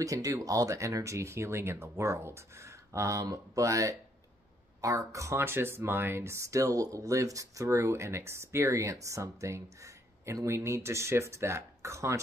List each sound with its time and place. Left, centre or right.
0.0 s speech: right